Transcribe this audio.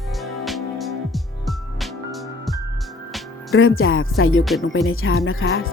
เริ่มจากใส่โยเกิร์ตลงไปในชามนะคะ